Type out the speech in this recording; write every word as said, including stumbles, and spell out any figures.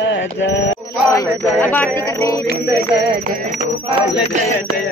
जय। अब आरती कर रहे हैं। जय जय गोपाल जय जय।